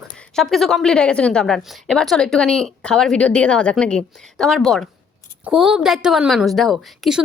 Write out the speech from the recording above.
সব কিছু কমপ্লিট হয়ে গেছে কিন্তু আমরা। এবার চলো একটুখানি খাবার ভিডিওর দিকে যাওয়া যাক নাকি। তো আমার বর খুব দায়িত্ববান মানুষ, দেখো কি।